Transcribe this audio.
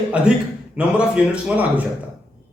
अधिक number of units तुम्हाला लागू शकतात.